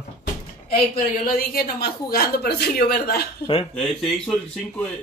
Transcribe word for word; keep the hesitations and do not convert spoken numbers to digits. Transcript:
Ey, pero yo lo dije nomás jugando, pero salió verdad. ¿Eh? Eh, se hizo el cinco.